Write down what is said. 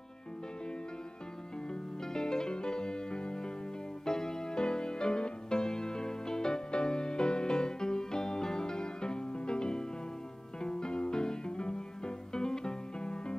(no speech)